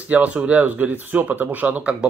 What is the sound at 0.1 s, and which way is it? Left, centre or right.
Speech, right.